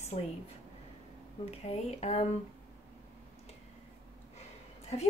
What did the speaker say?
Sleeve. Okay, have you